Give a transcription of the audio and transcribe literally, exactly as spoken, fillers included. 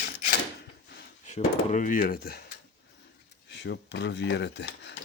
Щоб провірити. Щоб провірити.